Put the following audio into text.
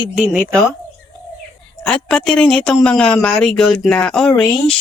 Din ito. At pati rin itong mga marigold na orange.